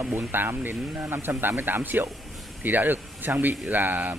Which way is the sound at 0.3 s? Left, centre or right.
Right.